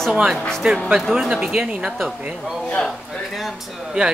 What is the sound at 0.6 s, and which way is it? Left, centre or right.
Speech, right.